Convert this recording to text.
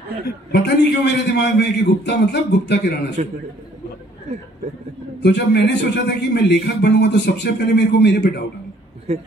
पता नहीं क्यों मेरे दिमाग में है कि गुप्ता मतलब गुप्ता किराना स्टोर। तो जब मैंने सोचा था कि मैं लेखक बनूंगा तो सबसे पहले मेरे को मेरे पे डाउट आया।